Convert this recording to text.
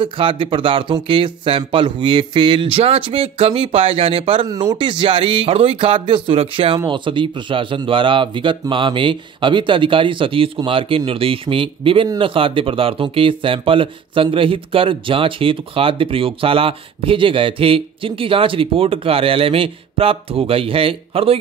खाद्य पदार्थों के सैंपल हुए फेल, जांच में कमी पाए जाने पर नोटिस जारी। हरदोई खाद्य सुरक्षा एवं औषधि प्रशासन द्वारा विगत माह में अभित अधिकारी सतीश कुमार के निर्देश में विभिन्न खाद्य पदार्थों के सैंपल संग्रहित कर जांच हेतु खाद्य प्रयोगशाला भेजे गए थे, जिनकी जांच रिपोर्ट कार्यालय में प्राप्त हो गई है। हरदोई।